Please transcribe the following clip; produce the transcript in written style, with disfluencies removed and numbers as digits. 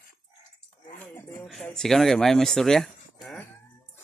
Sikaw na kay may istorya.